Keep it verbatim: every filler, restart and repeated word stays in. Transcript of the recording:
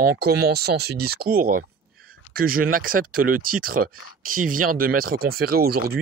En commençant ce discours, que je n'accepte le titre qui vient de m'être conféré aujourd'hui.